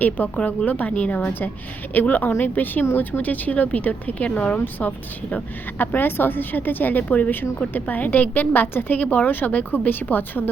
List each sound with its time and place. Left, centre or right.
0.4 s a woman's voice: left